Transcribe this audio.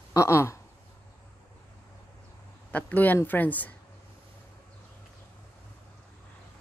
Oo. Tatlo yan, friends.